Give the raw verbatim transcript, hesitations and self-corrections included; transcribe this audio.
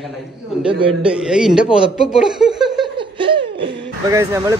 എന്റെ ബെഡ്, എന്റെ പുതപ്പ് ഇപ്പോഴും. ഇപ്പൊ നമ്മൾ.